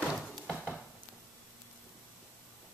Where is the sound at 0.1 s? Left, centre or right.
Centre.